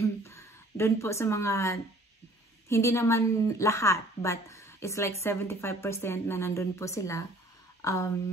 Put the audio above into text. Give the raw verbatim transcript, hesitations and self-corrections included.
Doon po sa mga, hindi naman lahat, but it's like seventy-five percent na nandun po sila. Um,